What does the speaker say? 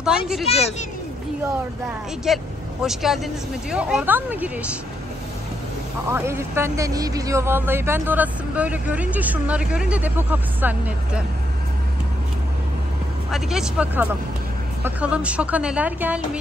Oradan gireceğiz. Geldiniz diyor orada. Gel. Hoş geldiniz mi diyor. Evet. Oradan mı giriş? Aa, Elif benden iyi biliyor vallahi. Ben de orasını böyle görünce, şunları görünce depo kapısı zannettim. Hadi geç bakalım. Bakalım şoka neler gelmiş.